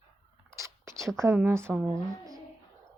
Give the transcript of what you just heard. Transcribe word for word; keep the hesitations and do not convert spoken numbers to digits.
Bir çakarım ben sana.